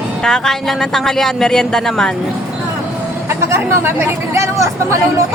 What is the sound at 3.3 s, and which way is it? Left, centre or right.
Speech, right.